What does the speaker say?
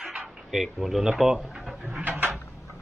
Okay, kumulo na po.